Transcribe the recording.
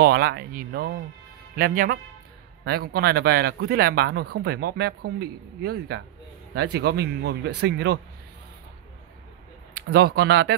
Gò lại nhìn nó lem nhem lắm. Đấy, còn con này là về là cứ thế là em bán rồi, không phải móp mép, không bị gì cả. Đấy, chỉ có mình ngồi mình vệ sinh thế thôi. Rồi còn test.